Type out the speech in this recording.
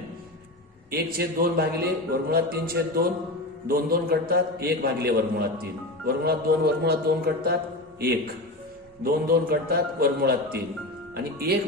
1/2 भागिले वर्गमुळात 3/2, दोन दोन कटतात, एक भागिले वर्गमुळात तीन, वर्गमुळात दोन वर्गमुळात दोन कटतात, एक, दोन दोन कटतात, वर्गमुळात तीन आणि एक.